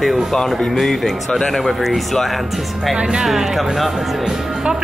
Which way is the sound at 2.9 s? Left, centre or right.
Right.